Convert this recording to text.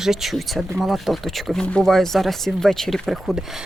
Вже чується, думала, таточко, він буває зараз і ввечері приходить.